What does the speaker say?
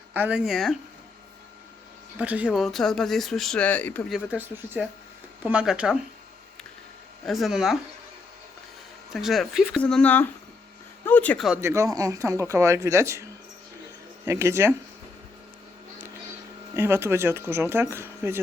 Ale nie. Patrzę się, bo coraz bardziej słyszę i pewnie wy też słyszycie pomagacza Zenona. Także fifka Zenona no ucieka od niego. O, tam go kawałek widać. Jak jedzie. I chyba tu będzie odkurzał, tak? Wiedzie.